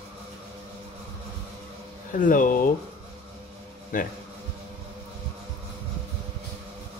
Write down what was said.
Hello. Nè.